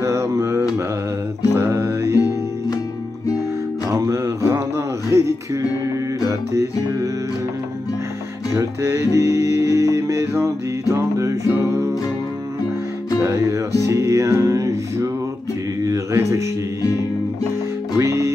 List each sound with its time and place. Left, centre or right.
0.0 s mantra: right
1.5 s music: right
3.9 s a sound: right
8.5 s music: right
13.2 s music: right
15.8 s a sound: right
17.9 s music: right